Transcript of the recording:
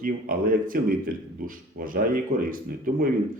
Але як цілитель душ вважає її корисною. Тому він